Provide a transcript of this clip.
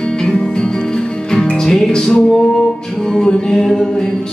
Takes a walk through an ill.